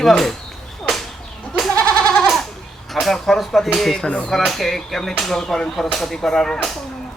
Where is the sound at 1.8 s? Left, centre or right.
Left.